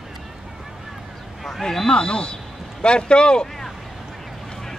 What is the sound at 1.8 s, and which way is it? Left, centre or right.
Speech, left.